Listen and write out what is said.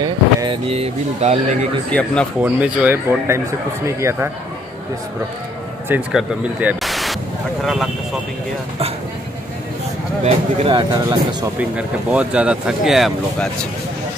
And ये भी डाल लेंगे क्योंकि अपना फ़ोन में जो है बहुत टाइम से कुछ नहीं किया था। Yes bro, change कर दो, मिलते हैं अभी। 18 लाख का शॉपिंग किया। बैग दिख रहा है, 18 लाख का शॉपिंग करके बहुत ज़्यादा थक गया है हम लोग आज।